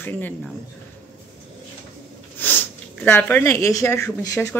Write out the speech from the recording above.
ফ্রেন্ডের নাম। তারপর না এসে আর বিশ্বাস।